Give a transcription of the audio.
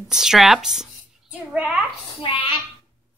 Straps. Straps.